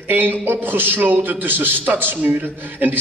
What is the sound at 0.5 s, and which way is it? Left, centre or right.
A man's voice, right.